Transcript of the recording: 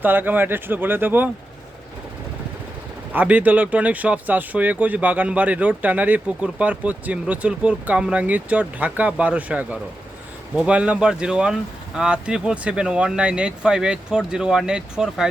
তার আগে আমার অ্যাড্রেসটা বলে দেবো। Abid electronic shop, 421 Baganbari road, tannery Pukurpar, পশ্চিম রসুলপুর, কামরাঙ্গীরচর, ঢাকা 1211। Mobile number 01777198584, 01845।